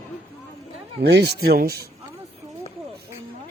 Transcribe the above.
Ne istiyormuş? Ama soğuk onlar.